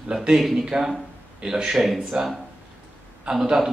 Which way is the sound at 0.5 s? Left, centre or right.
Centre.